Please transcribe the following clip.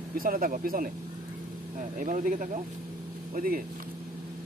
পিছনে তাকাও, পিছনে। হ্যাঁ, এবার ওইদিকে তাকাও, ওইদিকে।